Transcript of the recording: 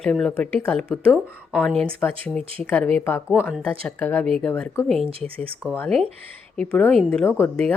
ఫ్లేమ్లో పెట్టి కలుపుతూ ఆనియన్స్, పచ్చిమిర్చి, కరివేపాకు అంతా చక్కగా వేగే వరకు వేయించేసేసుకోవాలి. ఇప్పుడు ఇందులో కొద్దిగా